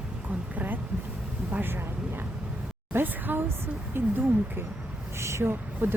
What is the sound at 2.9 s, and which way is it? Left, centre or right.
Speech, right.